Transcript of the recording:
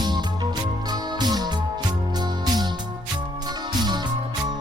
(no speech)